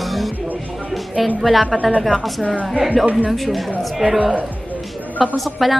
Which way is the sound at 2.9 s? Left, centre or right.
Right.